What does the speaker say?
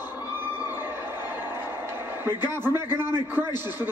We've gone from economic crisis to the